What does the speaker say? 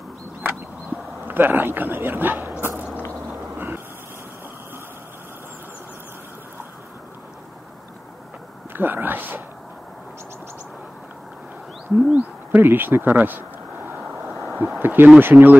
Таранька, наверное. Карась. Ну, приличный карась. Такие ночью не ловили.